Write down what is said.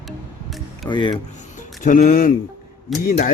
예. 저는 이